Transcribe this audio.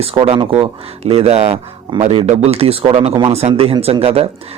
తీసుకోవడానికో లేదా మరి డబ్బులు తీసుకోవడానికో మనం సందేహించం కదా.